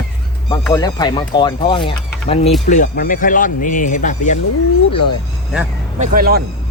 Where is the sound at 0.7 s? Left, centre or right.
Centre.